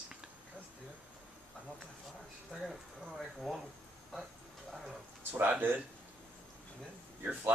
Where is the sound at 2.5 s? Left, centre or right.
Centre.